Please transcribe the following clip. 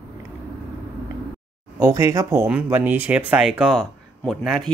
โอเคครับผมวันนี้เชฟไซก็หมดหน้าที่